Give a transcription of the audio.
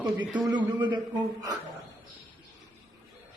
Pakitulong naman ako.